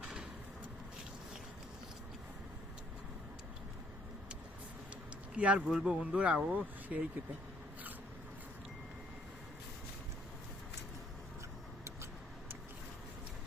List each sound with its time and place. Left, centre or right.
5.4 s speech: centre